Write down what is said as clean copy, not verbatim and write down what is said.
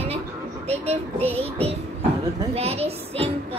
It is very simple.